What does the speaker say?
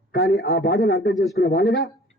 కానీ ఆ బాధను అర్థం చేసుకునే వాళ్ళుగా.